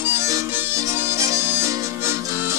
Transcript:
(no speech)